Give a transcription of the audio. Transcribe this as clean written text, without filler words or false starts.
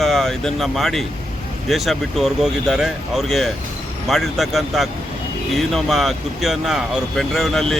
ಇದನ್ನು ಮಾಡಿ ದೇಶ ಬಿಟ್ಟು ಹೊರಗೋಗಿದ್ದಾರೆ. ಅವ್ರಿಗೆ ಮಾಡಿರ್ತಕ್ಕಂಥ ಈ ನಮ್ಮ ಕೃತ್ಯವನ್ನು ಅವರು ಪೆನ್ಡ್ರೈವ್ನಲ್ಲಿ.